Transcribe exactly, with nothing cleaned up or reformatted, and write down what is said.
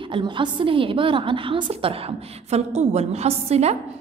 المحصلة هي عبارة عن حاصل طرحهم، فالقوة المحصلة.